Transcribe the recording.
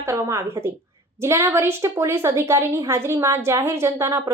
કરવામાં આવી હતી. જિલ્લાના વરિષ્ઠ પોલીસ અધિકારીની હાજરીમાં જાહેર જનતાના.